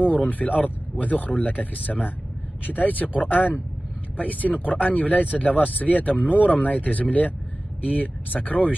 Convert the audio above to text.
نور في الأرض وذخر لك في السماء». Читайте Коран. Поистине Коран является для вас светом, нуром на этой земле и сокровищем.